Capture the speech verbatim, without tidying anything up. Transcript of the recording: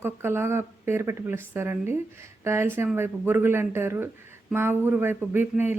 ఒక్కొక్కలాగా పేరు పెట్టి పిలుస్తారండి. రాయలసీమ వైపు బొరుగులు అంటారు, మా ఊరు వైపు బీపినేలు.